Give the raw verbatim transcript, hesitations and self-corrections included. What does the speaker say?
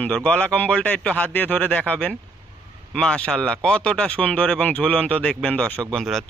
গলা কম্বলটা একটু হাত দিয়ে ধরে দেখাবেন। মাশাআল্লাহ, কতটা সুন্দর এবং ঝুলন্ত দেখবেন দর্শক বন্ধুরা।